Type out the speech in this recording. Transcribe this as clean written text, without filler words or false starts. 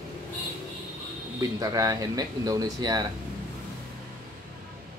Bintara handmade Indonesia này.